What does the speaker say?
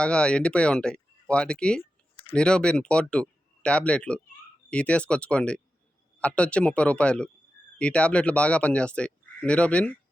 బాగా ఎండిపోయి ఉంటాయి. వాటికి నిరోబిన్ ఫోర్ట్ ట్యాబ్లెట్లు ఇవి తీసుకొచ్చుకోండి. అట్టొచ్చి 30 రూపాయలు. ఈ ట్యాబ్లెట్లు బాగా పనిచేస్తాయి. నిరోబిన్.